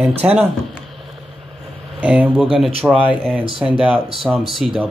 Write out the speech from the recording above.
Antenna, and we're going to try and send out some CW.